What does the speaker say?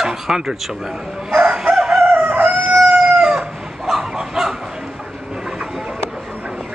Hundreds of them.